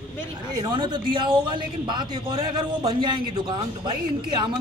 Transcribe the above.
अरे इन्होंने तो दिया होगा, लेकिन बात एक और है, अगर वो बन जाएंगी दुकान तो भाई इनकी आमद।